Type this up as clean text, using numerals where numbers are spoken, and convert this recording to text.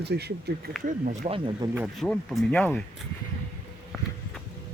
Зайшов в той кафе, названня дали Джон, поміняли.